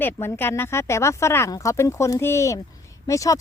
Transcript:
ด็ดเหมือนกันนะคะ แต่ว่าฝรั่งเขาเป็นคนที่ไม่ชอบ